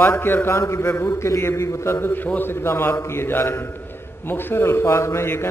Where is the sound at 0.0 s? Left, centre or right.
Left.